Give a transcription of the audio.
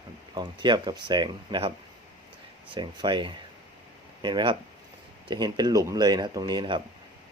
ลองเทียบกับแสงนะครับ แสงไฟ เห็นไหมครับ จะเห็นเป็นหลุมเลยนะครับตรงนี้นะครับ